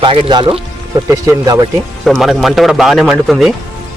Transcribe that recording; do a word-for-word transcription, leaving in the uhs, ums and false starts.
Packet చాలు. So test చేయండి కాబట్టి. సో మనకు మంట కూడా బాగానే మండుతుంది.